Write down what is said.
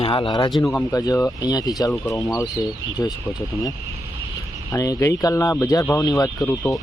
હાલ હરાજીનું કામકાજ અહીંયાથી ચાલુ કરવામાં આવશે, જોઈ શકો છો તમે. અને ગઈકાલના બજાર ભાવની વાત કરું તો.